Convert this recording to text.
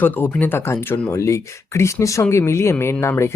অভিনেতা কাঞ্চন মল্লিক। কৃষ্ণের সঙ্গে মিলিয়ে মেয়ের নাম রেখে।